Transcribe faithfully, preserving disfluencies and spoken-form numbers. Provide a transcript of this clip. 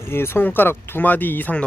이 손가락 두 마디 이상.